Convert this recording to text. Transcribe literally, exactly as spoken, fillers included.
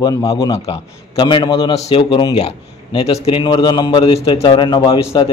पण मागू नका, कमेंटमधूनच सेव्ह करून घ्या. नाही तर स्क्रीनवर जो नंबर दिसतोय चौऱ्याण्णव बावीस सात.